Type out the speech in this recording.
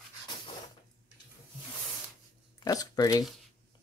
That's pretty.